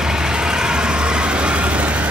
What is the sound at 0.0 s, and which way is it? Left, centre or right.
Vehicle, centre.